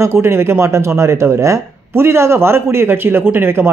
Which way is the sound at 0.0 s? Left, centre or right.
Right.